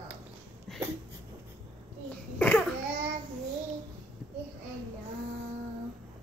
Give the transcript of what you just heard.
This is love me. This I know.